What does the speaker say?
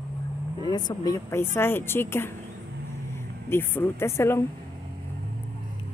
Miren esos bellos paisajes, chicas. Disfrúteselo.